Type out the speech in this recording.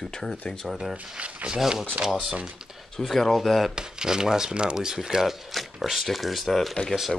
Two turret things are there. But that looks awesome. So we've got all that, and last but not least, we've got our stickers that I guess I